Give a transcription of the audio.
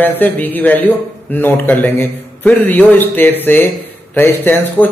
से V की value note कर लेंगे। फिर रियोस्टेट से रेजिस्टेंस को